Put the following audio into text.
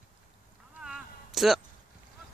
Sidder.